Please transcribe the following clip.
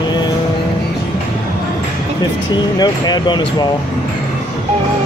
And 15, nope, add bonus ball.